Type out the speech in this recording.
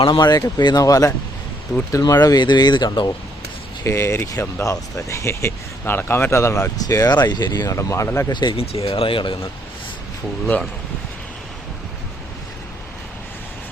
ഓണമഴയൊക്കെ പെയ്യുന്ന പോലെ തൂറ്റൽ മഴ പെയ്ത് പെയ്ത് കണ്ടോ, ശരിക്കും എന്താ അവസ്ഥ, നടക്കാൻ പറ്റാത്തതാണ്. ചേറായി ശരിക്കും കണ്ടോ, മണലൊക്കെ ശരിക്കും ചേറായി കിടക്കുന്നത് ഫുള്ള് കാണും.